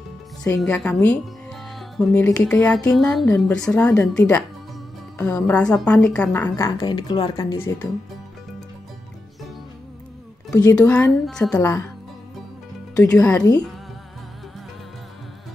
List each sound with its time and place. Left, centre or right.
0.4 s speech: centre
6.8 s speech: centre
10.5 s speech: centre
10.9 s speech: centre
12.9 s speech: centre